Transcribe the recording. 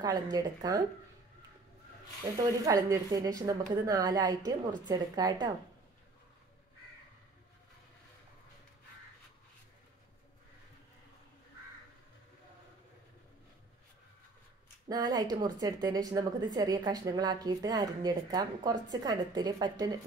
കളഞ്ഞെടുക്കാം. തൊലി കളഞ്ഞെടുത്തതിന് ശേഷം നമുക്കിത് നാലായിട്ട് മുറിച്ചെടുക്കാം കേട്ടോ. നാലായിട്ട് മുറിച്ചെടുത്തതിന് ശേഷം നമുക്കിത് ചെറിയ കഷ്ണങ്ങളാക്കിയിട്ട് അരിഞ്ഞെടുക്കാം. കുറച്ച് കനത്തിൽ പറ്റ